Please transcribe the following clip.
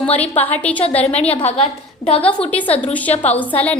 सोमवारी पहाटेच्या दरम्यान या भागात ढगफुटी सदृश्य पाऊस झाल्याने.